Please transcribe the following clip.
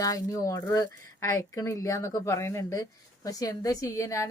ഇനി ഓർഡർ അയക്കണില്ല എന്നൊക്കെ പറയുന്നുണ്ട്. പക്ഷെ എന്താ ചെയ്യുക, ഞാൻ